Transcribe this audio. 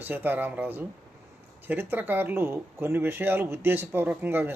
సీతారామరాజు. చరిత్రకారులు కొన్ని విషయాలు ఉద్దేశపూర్వకంగా.